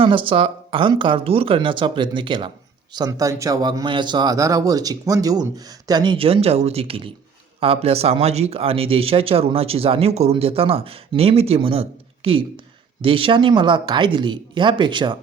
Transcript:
जनमानसाचा अहंकार दूर करण्याचा प्रयत्न केला. संतांच्या वाङ्मयाच्या आधारावर शिकवण देऊन त्यांनी जनजागृती केली. आपल्या सामाजिक आणि देशाच्या ऋणाची जाणीव करून देताना नेहमी ते म्हणत की, देशाने मला काय दिले ह्यापेक्षा.